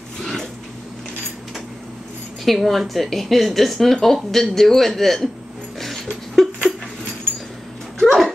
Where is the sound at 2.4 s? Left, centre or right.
Centre.